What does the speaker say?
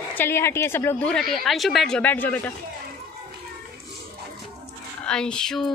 चलिए हटिए सब लोग, दूर हटिए। अंशु बैठ जाओ, बैठ जाओ बेटा। अंशु।